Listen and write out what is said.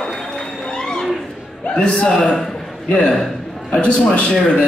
This, yeah, I just want to share that.